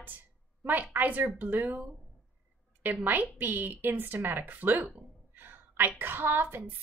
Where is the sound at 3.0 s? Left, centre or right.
Right.